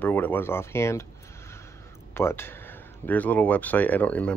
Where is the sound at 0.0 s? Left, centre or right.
Centre.